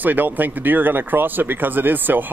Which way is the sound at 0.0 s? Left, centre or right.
Right.